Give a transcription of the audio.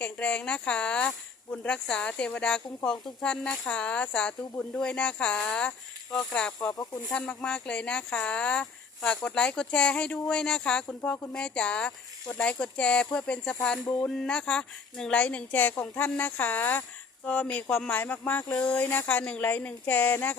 ข็งแรงนะคะ บุญรักษาเทวดาคุ้มครองทุกท่านนะคะ สาธุบุญด้วยนะคะ ก็กราบขอบพระคุณท่านมากๆเลยนะคะ ฝากกดไลค์กดแชร์ให้ด้วยนะคะ คุณพ่อคุณแม่จ๋ากดไลค์กดแชร์เพื่อเป็นสะพานบุญนะคะหนึ่งไลค์หนึ่งแชร์ของท่านนะคะ ก็มีความหมายมากๆเลยนะคะหนึ่งไลค์หนึ่งแชร์นะคะ